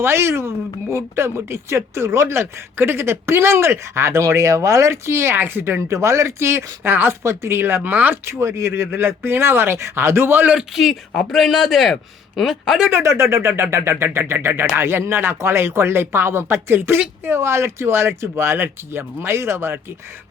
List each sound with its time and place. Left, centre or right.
0.0 s speech: right
5.9 s speech: right
7.2 s speech: right
8.2 s speech: right
10.6 s a man's voice: centre
12.9 s speech: right